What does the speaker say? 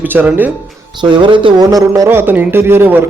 చేయించారండి. So ఎవరైతే owner ఉన్నారో అతను ఇంటీరియర్ వర్క్.